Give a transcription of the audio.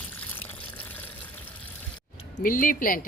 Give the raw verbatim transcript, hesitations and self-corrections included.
Milli plant.